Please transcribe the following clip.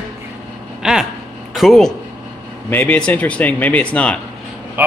Ah, cool. Maybe it's interesting, maybe it's not.